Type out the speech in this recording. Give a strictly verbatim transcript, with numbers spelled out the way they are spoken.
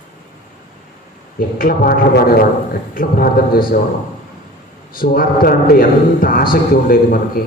ఎట్లా పాటలు పాడేవాడు, ఎట్లా ప్రార్థన చేసేవాడు, సువార్త అంటే ఎంత ఆసక్తి ఉండేది మనకి.